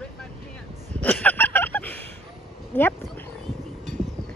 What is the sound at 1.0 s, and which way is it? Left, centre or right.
Fowl, centre.